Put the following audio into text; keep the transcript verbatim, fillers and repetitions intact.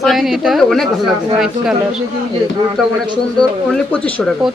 Design এটা। অনেক ভালো লাগে। White colour. দুলটা অনেক সুন্দর, অনলি পঁচিশশো টাকা।